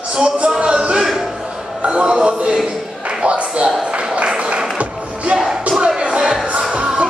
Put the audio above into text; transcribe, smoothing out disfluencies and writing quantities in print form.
Sultan Ali. And one more thing. What's that? Yeah, put up your hands.